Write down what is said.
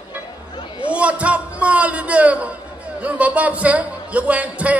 What up, Marley them? You remember Bob said, you're going to